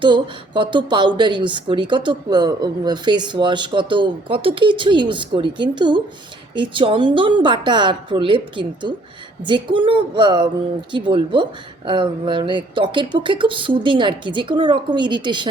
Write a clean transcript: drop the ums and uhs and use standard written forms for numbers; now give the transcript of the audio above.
তো কত powder use করি, কত ফেস ওয়াশ, কত কত কিছু ইউজ করি, কিন্তু এই চন্দন বাটার প্রলেপ কিন্তু যে কোনো কী বলবো, মানে ত্বকের পক্ষে খুব সুদিং আর কি, যে কোনো রকম ইরিটেশন।